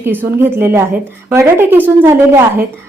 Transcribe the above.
किसून घेतलेले आहेत. बटाटे किसून झालेले आहेत.